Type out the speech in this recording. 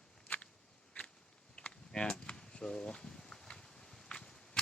Ayan. So,